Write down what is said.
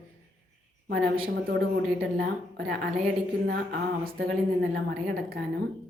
മനോവിഷമത്തോട് കൂടിയിട്ടുള്ള ഒരു അലയടിക്കുന്ന ആ അവസ്ഥകളിൽ നിന്നെല്ലാം മറികടക്കാനും.